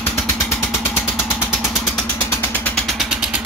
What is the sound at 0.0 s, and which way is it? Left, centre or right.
Vehicle, left.